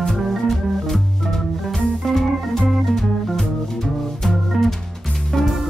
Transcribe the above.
(no speech)